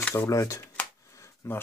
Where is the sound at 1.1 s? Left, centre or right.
Left.